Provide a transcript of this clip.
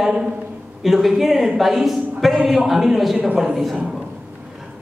Y los que quieren el país previo a 1945.